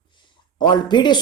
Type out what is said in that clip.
వాళ్ళు పీడీ.